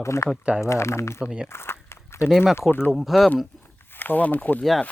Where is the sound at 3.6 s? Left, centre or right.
Left.